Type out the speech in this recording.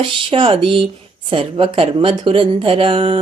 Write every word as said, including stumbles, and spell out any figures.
ಪಶ್ಯಾದಿ ಸರ್ವಕರ್ಮಧುರಂಧರ.